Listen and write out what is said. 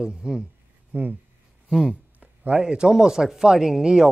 Right? It's almost like fighting Neo.